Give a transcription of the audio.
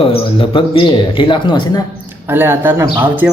લગભગ 2-2.5 લાખનો હશે ને? એટલે અત્યારના ભાવ છે.